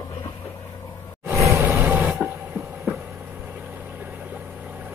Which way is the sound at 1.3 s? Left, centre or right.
Right.